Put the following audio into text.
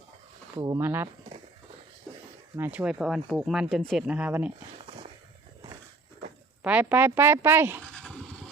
ปู่มารับ มาช่วยป้าออนปลูกมันจนเสร็จนะคะวันนี้ ไปไปไปไป